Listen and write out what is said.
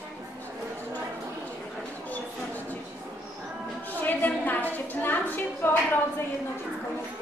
16, 17. Czy nam się po drodze jedno dziecko nie